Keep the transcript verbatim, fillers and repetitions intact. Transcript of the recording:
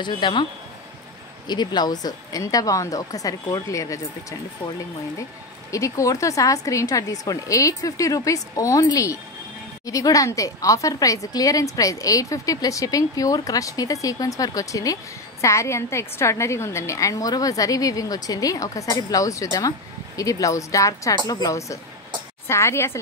చూద్దామా? ఇది బ్లౌజ్ ఎంత బాగుందో ఒక్కసారి కోడ్ క్లియర్గా చూపించండి. ఫోల్డింగ్ పోయింది. ఇది కోడ్తో సహా స్క్రీన్ షాట్ తీసుకోండి. Eight fifty rupees only. ఇది కూడా అంతే, offer price, clearance price eight fifty plus shipping. Pure crush మీద సీక్వెన్స్ వర్క్ వచ్చింది. శారీ అంతా ఎక్స్ట్రాడినరీగా ఉందండి. And more over zari weaving వచ్చింది. ఒకసారి బ్లౌజ్ చూద్దామా? ఇది బ్లౌజ్, డార్క్ చార్ట్లో బ్లౌజ్. శారీ అసలు.